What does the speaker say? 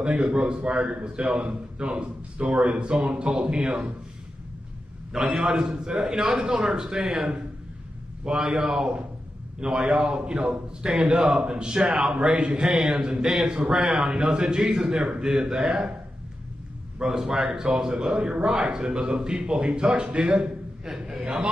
I think it was Brother Swaggart was telling the story that someone told him, like, I just said, I just don't understand why y'all, stand up and shout and raise your hands and dance around. I said, Jesus never did that. Brother Swaggart told him, said, well, you're right. Said, but the people he touched did. Come